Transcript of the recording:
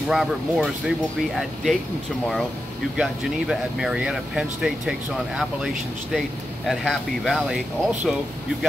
Robert Morris. They will be at Dayton tomorrow. You've got Geneva at Marietta. Penn State takes on Appalachian State at Happy Valley. Also, you've got